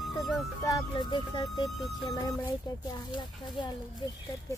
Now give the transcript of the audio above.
तो दोस्तों आप लोग देख सकते हैं पीछे हमारे मड़ई का क्या हालत हो गया, लोग देख करके।